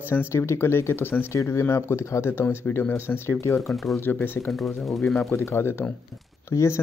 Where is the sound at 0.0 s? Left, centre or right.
Left.